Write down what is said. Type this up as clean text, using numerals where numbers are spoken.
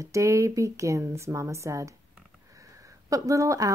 The day begins, Mama said. But little